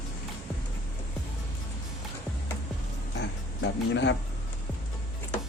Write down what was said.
แบบนี้นะครับ